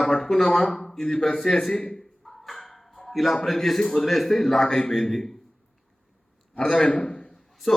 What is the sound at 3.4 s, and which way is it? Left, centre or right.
A man's voice, centre.